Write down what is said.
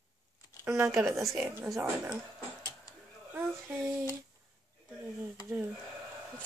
I'm not good at this game, that's all I know. Okay.